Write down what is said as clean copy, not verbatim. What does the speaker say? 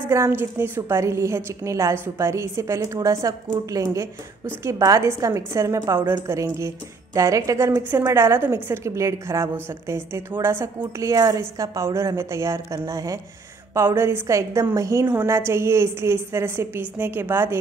ग्राम जितनी सुपारी ली है, चिकनी लाल सुपारी। इसे पहले थोड़ा सा कूट लेंगे, उसके बाद इसका मिक्सर में पाउडर करेंगे। डायरेक्ट अगर मिक्सर में डाला तो मिक्सर के ब्लेड ख़राब हो सकते हैं, इसलिए थोड़ा सा कूट लिया और इसका पाउडर हमें तैयार करना है। पाउडर इसका एकदम महीन होना चाहिए, इसलिए इस तरह से पीसने के बाद।